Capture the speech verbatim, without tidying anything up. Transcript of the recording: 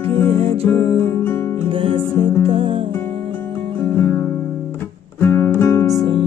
है जो दास्तां। सुन।